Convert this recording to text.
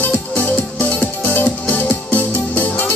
(no speech)